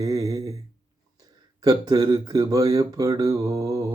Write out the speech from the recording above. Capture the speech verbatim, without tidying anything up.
கர்த்தருக்கு பயப்படுவோம்.